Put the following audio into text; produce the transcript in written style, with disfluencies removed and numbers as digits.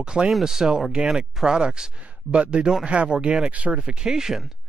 Claim to sell organic products, but they don't have organic certification.